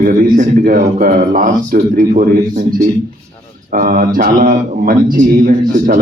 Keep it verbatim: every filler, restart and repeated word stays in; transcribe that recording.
Recent గా ఒక last three four years నుంచి ఆ, చాలా మంచి ఈవెంట్స్ చాలా.